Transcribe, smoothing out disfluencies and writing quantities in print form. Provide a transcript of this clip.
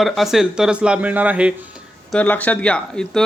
असेल तरच लाभ मिळणार आहे. तर लक्षात घ्या, इथं.